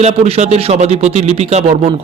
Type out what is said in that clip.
জেলা পরিষদের সভাধিপতি লিপিকা বর্মন।